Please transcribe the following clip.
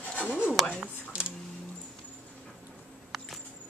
Ooh, ice cream.